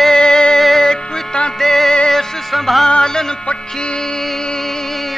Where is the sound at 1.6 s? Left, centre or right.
Centre.